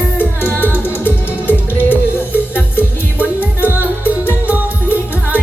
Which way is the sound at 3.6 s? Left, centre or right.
Right.